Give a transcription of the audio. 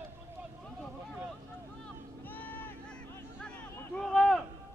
Retour.